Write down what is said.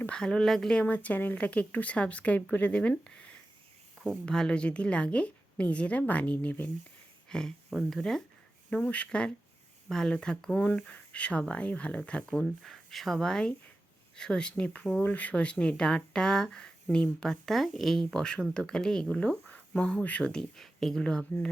ভালো লাগলে আমার চ্যানেলটাকে একটু সাবস্ক্রাইব করে দেবেন। খুব ভালো যদি লাগে নিজেরা বানিয়ে নেবেন। হ্যাঁ বন্ধুরা, নমস্কার, ভালো থাকুন সবাই, ভালো থাকুন সবাই। সজনে ফুল, সজনে ডাঁটা, নিম পাতা, এই বসন্তকালে এগুলো মহৌষধি, এগুলো আপনারা।